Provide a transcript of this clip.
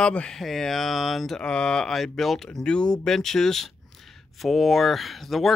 And I built new benches for the work.